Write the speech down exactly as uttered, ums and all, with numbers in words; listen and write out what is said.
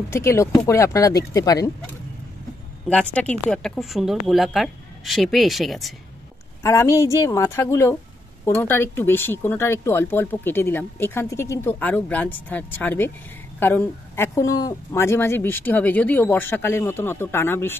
থেকে লক্ষ্য করে আপনারা দেখতে পারেন গাছটা কিন্তু একটা খুব সুন্দর গোলাকার শেপে এসে গেছে। আর আমি এই যে মাথাগুলো কোনোটার একটু বেশি কোনোটার একটু অল্প অল্প কেটে দিলাম, এখান থেকে কিন্তু আরও ব্রাঞ্চ ছাড়বে, কারণ এখনও মাঝে মাঝে বৃষ্টি হবে, যদিও বর্ষাকালের মতন অত টানা বৃষ্টি।